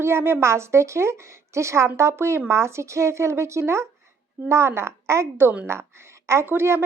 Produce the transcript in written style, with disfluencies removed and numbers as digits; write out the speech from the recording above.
অ্যাকোয়ারিয়ামে মাছ দেখে যে শান্তা আপু এই মাছই খেয়ে ফেলবে কি না? না না, একদম না। অ্যাকোয়ারিয়ামে।